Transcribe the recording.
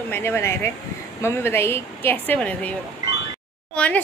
मैंने बनाए थे। मम्मी बताइए कैसे बने थे ये बताओ। ऑनेस्ट।